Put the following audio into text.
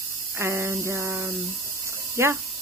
And yeah.